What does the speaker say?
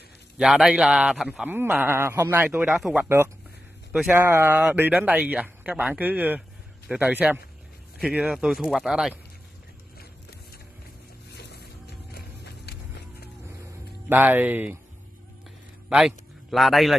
Và đây là thành phẩm mà hôm nay tôi đã thu hoạch được. Tôi sẽ đi đến đây và các bạn cứ từ từ xem khi tôi thu hoạch ở đây. Đây là.